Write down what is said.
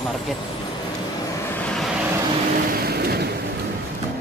Market.